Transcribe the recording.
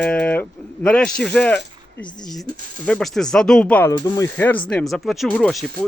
Нарешті вже, вибачте, задовбало. Думаю, хер з ним, заплачу гроші.